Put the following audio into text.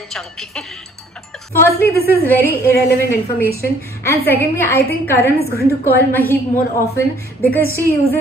Chunky. Firstly, this is very irrelevant information, and secondly, I think Karan is going to call Maheep more often because she uses